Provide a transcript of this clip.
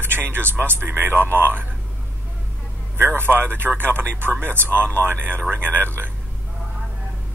Changes must be made online. Verify that your company permits online entering and editing.